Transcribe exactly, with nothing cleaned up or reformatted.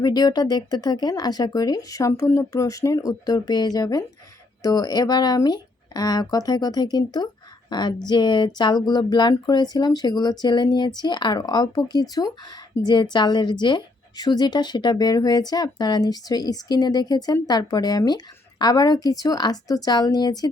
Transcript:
ভিডিওটা দেখতে থাকেন, আশা করি সম্পূর্ণ প্রশ্নের উত্তর পেয়ে যাবেন। তো এবার আমি কথায় কথায় কিন্তু যে চালগুলো ব্লান্ড করেছিলাম সেগুলো চেলে নিয়েছি, আর অল্প কিছু যে চালের যে সুজিটা সেটা বের হয়েছে, আপনারা নিশ্চয়ই স্ক্রিনে দেখেছেন। তারপরে আমি আবারও কিছু আস্ত চাল নিয়েছি।